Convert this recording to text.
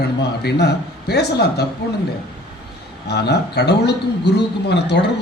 வேணுமா அப்படின்னா பேசலாம், தப்பு ஒன்றும் கிடையாது. ஆனால் கடவுளுக்கும் குருவுக்குமான தொடர்பு.